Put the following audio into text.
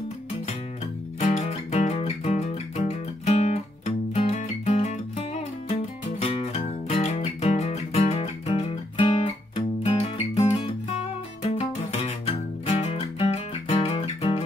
(no speech)